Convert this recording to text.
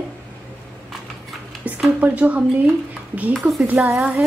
इसके ऊपर जो हमने घी को पिघलाया है।